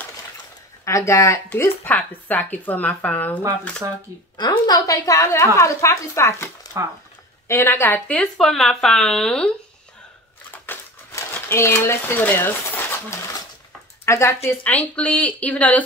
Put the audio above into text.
I got this pocket socket for my phone. Pocket socket. I don't know what they call it. I call it pocket socket. Pop. And I got this for my phone. And let's see what else. I got this anklet, even though this